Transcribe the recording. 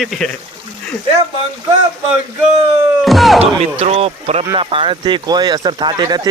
એ બંકો બંકો. તો મિત્રો, પરબના પાણીથી કોઈ અસર થતી નથી.